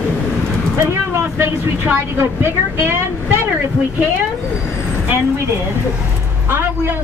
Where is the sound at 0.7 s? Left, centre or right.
Right.